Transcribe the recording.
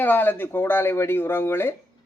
காலத்து கோடாலை வடி உறவுகளே.